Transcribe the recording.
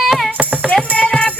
প্রেমের।